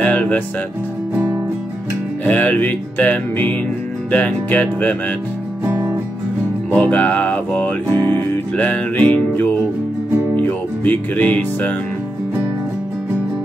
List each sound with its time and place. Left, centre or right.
0.0 s music: left
2.2 s music: centre
6.7 s music: left